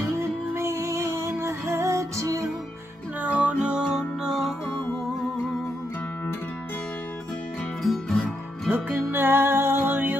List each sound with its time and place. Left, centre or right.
0.2 s music: right
3.2 s music: right; by 4.6 s centre
7.8 s music: centre
8.6 s music: right